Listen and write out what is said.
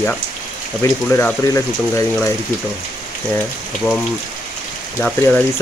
അപ്പോൾ ഇനി ഫുള്ള് രാത്രിയിലെ ഷൂട്ടും കാര്യങ്ങളായിരിക്കും കേട്ടോ. അപ്പം രാത്രി, അതായത് ഈ